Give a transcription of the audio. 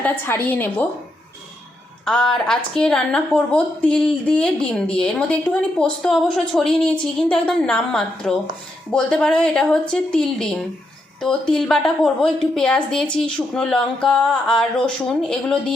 ছাড়িয়ে নেব। আর আজকে রান্না করব তিল দিয়ে ডিম দিয়ে। এর মধ্যে একটুখানি পোস্ত অবশ্য ছড়িয়ে নিয়েছি, কিন্তু একদম নামমাত্র বলতে পারো এটা হচ্ছে তিল ডিম। তো তিল বাটা করব, একটু পেঁয়াজ দিয়েছি, শুকনো লঙ্কা আর রসুন এগুলো দিয়ে।